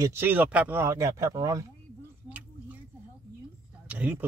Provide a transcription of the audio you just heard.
Get cheese or pepperoni. I got pepperoni. And you put